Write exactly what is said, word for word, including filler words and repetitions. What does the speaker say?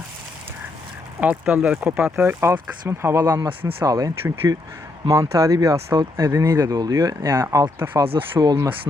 Alt dalları kopartarak alt kısmın havalanmasını sağlayın. Çünkü mantari bir hastalık nedeniyle de oluyor. Yani altta fazla su olmasından.